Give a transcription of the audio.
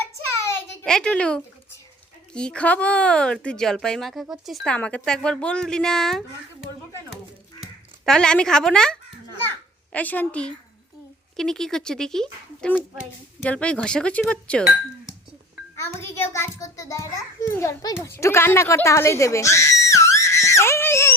এই টুলু, কি খবর? তুই জলপাই মাখা করছিস, তা আমাকে তো একবার বললি না। তাহলে আমি খাবো না? এই শান্তি, কিনি কি করছো দেখি? তুমি জলপাই ঘষাঘষি করছো? আমাকে কেউ কাজ করতে দেয় না। জলপাই ঘষা। তুই কান্না কর, তাহলেই দেবে। এই, এই, এই।